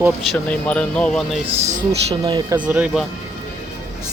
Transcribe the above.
Копчений, маринований, сушена якась риба.